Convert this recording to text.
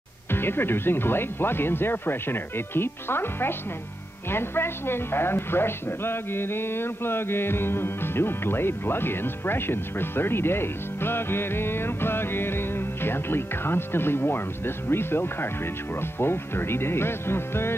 Introducing Glade Plug-ins Air Freshener. It keeps on freshening and freshening and freshening. Plug it in, plug it in. New Glade Plug-ins freshens for 30 days. Plug it in, plug it in. Gently, constantly warms this refill cartridge for a full 30 days. Freshens 30.